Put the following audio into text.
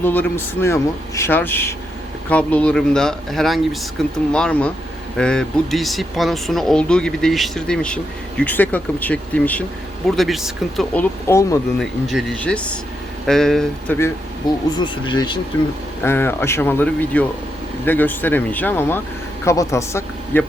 Kablolarım ısınıyor mu? Şarj kablolarımda herhangi bir sıkıntım var mı? Bu DC panosunu olduğu gibi değiştirdiğim için, yüksek akım çektiğim için burada bir sıkıntı olup olmadığını inceleyeceğiz. Tabii bu uzun süreceği için tüm aşamaları video ile gösteremeyeceğim ama kabataslak.